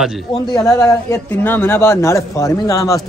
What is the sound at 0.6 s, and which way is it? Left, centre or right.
Speech, centre.